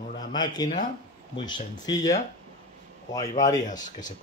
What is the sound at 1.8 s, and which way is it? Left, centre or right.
Speech, centre.